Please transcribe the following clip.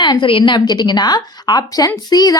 Answer என்ன அப்படின்னு கேட்டீங்கன்னா ஆப்ஷன் சி.